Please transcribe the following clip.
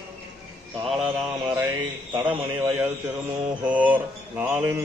தாளதாமரை தடமணி வயல் திருமோகூர் நாளும்.